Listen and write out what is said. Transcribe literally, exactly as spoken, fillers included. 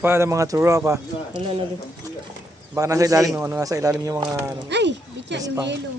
Para mga tropa. Wala na doon. Baka nasa ilalim yung ano, nasa ilalim yung mga ano. Ay, bitya yung Espang. yellow.